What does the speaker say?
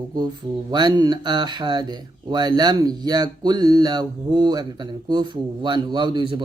কুফুয়ান আহাদ ওয়ালাম ইয়াকুল লাহু, কুফুয়ান, ওয়াও দুই জবর।